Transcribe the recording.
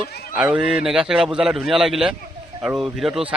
আৰু এই নেগেৰা চেগেৰা বজালে, ধুনীয়া লাগিলে। আৰু ভিডিঅ'টো চাই।